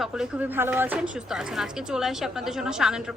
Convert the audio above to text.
সকলে খুবই ভালো আছেন, সুস্থ আছেন। আজকে চলে আসি আপনাদের জন্য শান।